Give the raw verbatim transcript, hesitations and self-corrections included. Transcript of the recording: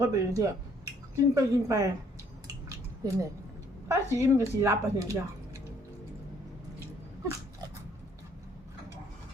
ก็เป็นเรื่องกินไปกินไป เป็นไง ถ้าสีอิ่มกับสีรับไปถึงจ้ะ